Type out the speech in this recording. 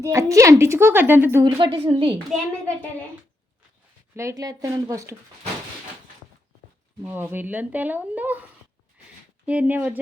అచ్చి అంటించుకోకద్దు, అంత ధూళి పట్టేసి ఉంది. దేని మీద పెట్టాలి? లైట్లు వేస్తానండి ఫస్ట్. మా బాబు ఇల్లు అంతా ఎలా ఉందో. ఎన్ని ఎవరు.